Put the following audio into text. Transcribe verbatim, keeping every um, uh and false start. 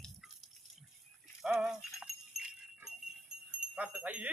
เออ ครับไปใส่อีก.